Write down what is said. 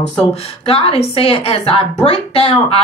So God is saying, as I break down, I